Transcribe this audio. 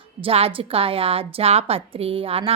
జాజికాయ, జాపత్రి,